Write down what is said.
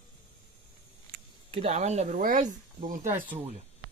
كده عملنا برواز بمنتهى السهولة.